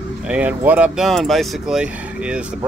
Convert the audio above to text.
And what I've done basically is the